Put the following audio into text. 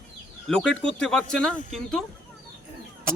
Locate করতে পারছে না, কিন্তু।